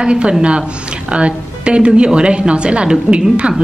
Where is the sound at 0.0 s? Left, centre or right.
Right.